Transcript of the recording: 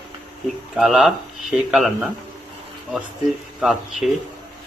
কি কালার, সেই কালার না, অস্থির কাঁদছে।